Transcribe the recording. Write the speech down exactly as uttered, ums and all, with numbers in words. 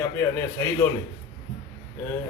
આપે અને શહીદોને. અ,